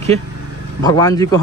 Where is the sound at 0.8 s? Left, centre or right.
Centre.